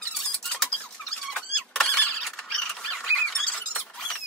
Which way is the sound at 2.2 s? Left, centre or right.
Centre.